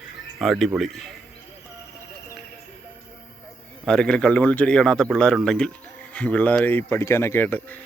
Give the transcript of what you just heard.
അടിപൊളി. ആരെങ്കിലും കള്ളിമുള്ള് ചെടി കാണാത്ത പിള്ളേരുണ്ടെങ്കിൽ പിള്ളേരെ ഈ പഠിക്കാനൊക്കെ ആയിട്ട്.